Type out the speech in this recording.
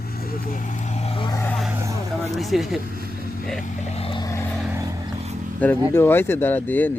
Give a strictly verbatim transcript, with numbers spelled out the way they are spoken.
দাঁড়া, ভিডিও হয়েছে, দাঁড়া দিয়ে নি।